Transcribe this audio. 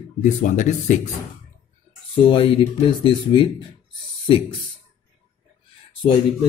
This one, that is 6. So I replace this with 6. So I replace